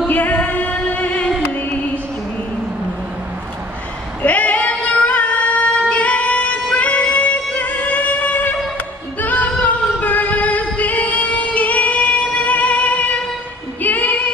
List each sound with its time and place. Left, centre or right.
0.1 s music: left
4.2 s female singing: left